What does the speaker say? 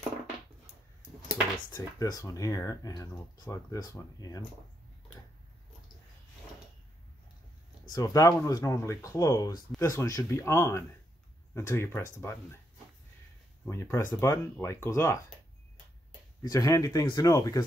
So let's take this one here and we'll plug this one in. So if that one was normally closed, this one should be on until you press the button. When you press the button, light goes off. These are handy things to know because